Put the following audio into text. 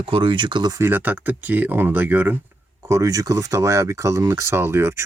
Koruyucu kılıfıyla taktık ki onu da görün. Koruyucu kılıf da bayağı bir kalınlık sağlıyor.